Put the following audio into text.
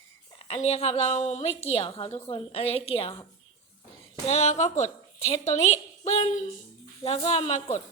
อันนี้ครับเราไม่เกี่ยวครับทุกคน อันนี้เกี่ยวครับ แล้วเราก็กด test ตัวนี้ปึ้งแล้วก็มากด